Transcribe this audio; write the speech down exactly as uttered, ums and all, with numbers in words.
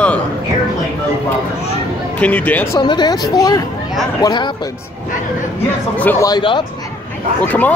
Can you dance on the dance floor? Yeah. What happens? I don't know. Does it light up? Well, come on.